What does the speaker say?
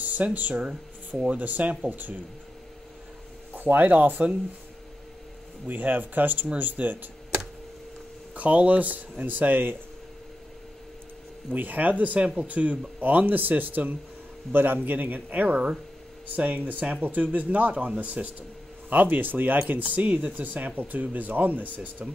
Sensor for the sample tube. Quite often, we have customers that call us and say, we have the sample tube on the system, but I'm getting an error saying the sample tube is not on the system. Obviously, I can see that the sample tube is on the system.